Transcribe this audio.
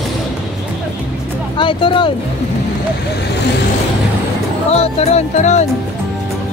Ay, turun. Oh, turun, turun.